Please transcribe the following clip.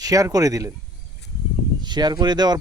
Share করে দিলেন। Share করে দেওয়ার।